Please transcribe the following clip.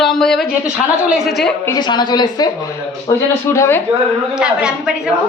আরম্ভ হয়ে যাবে, যেহেতু সানা চলে এসেছে, এই যে সানা চলে এসেছে, ওই জন্য শ্যুট হবে। তারপরে আমি বাড়ি যাবো।